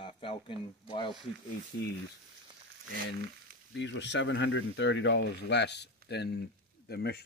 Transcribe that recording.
Falken Wildpeak ATs, and these were $730 less than the